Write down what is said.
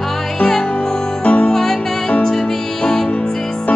I am who I'm meant to be. This